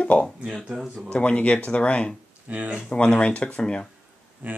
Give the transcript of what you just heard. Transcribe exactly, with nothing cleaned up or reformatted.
Yeah, it does a little. The one you gave to the rain. Yeah. The one the rain took from you. Yeah.